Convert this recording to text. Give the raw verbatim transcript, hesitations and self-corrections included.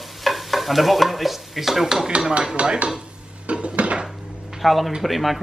And the butternut is, is still cooking in the microwave. How long have you put it in microwave?